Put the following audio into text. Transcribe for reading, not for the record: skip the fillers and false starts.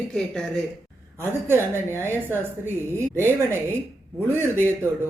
கேட்டாரு. அதுக்கு அந்த நியாயசாஸ்திரி தேவனை முழு இருதயத்தோடும்.